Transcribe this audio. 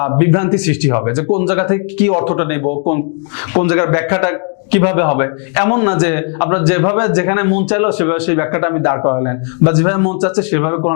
বিভ্রান্তি সৃষ্টি হবে যে কোন জায়গা থেকে কি অর্থটা নেব, কোন কোন জায়গার ব্যাখ্যাটা কিভাবে হবে। এমন না যে আপনার যেভাবে যেখানে মন চাইলো সেভাবে সেই ব্যাখ্যাটা আমি দাঁড় করালেন, বা যেভাবে মন চাচ্ছে সেভাবে কোরআন।